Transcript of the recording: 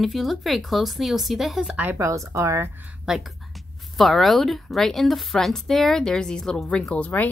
And if you look very closely, you'll see that his eyebrows are like furrowed right in the front there. There's these little wrinkles right